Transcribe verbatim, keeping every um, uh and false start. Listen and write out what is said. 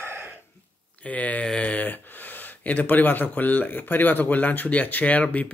E... Ed è poi arrivato quel, poi è arrivato quel lancio di Acerbi.